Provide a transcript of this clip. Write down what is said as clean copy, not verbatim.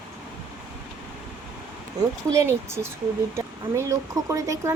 আমি খুলে নিচ্ছি স্ক্রুটা। আমি লক্ষ্য করে দেখলাম।